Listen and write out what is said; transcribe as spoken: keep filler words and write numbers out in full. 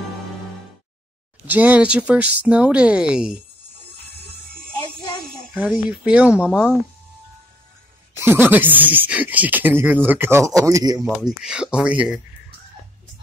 Jan, it's your first snow day. How do you feel, Mama? She can't even look up. Over here, Mommy. Over here.